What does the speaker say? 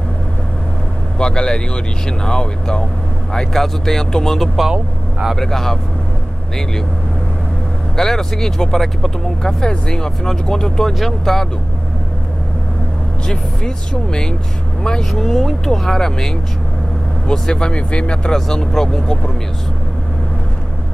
Com a galerinha original e tal. Aí caso tenha tomando pau, abre a garrafa. Nem ligo. Galera, é o seguinte, vou parar aqui pra tomar um cafezinho. Afinal de contas eu tô adiantado. Dificilmente, mas muito raramente, você vai me ver me atrasando para algum compromisso.